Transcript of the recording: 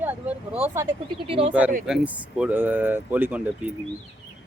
அது ஒரு ரோசாட்டை, குட்டி குட்டி ரோசாட்டை. பாருங்க ஃப்ரெண்ட்ஸ், கோழி கொண்டை எப்படி இருக்குது.